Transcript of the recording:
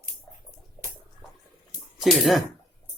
ঠিক আছে, হ্যাঁ।